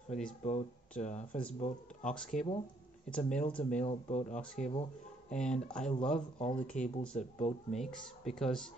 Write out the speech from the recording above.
For this boAt aux cable. It's a male to male boAt aux cable, and I love all the cables that boAt makes because